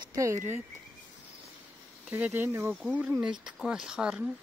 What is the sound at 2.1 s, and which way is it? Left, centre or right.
Speech, right.